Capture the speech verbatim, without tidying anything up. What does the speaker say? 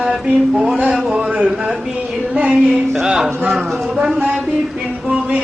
நபி போல ஒரு நபி இல்லையே, அந்த தூதர் நபி பின்புமே.